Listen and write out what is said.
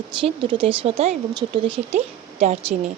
দিচ্ছি দুটো তেজপাতা এবং ছোট্ট দেখে একটি দারচিনি।